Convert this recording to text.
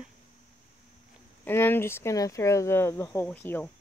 And then I'm just going to throw the whole heel.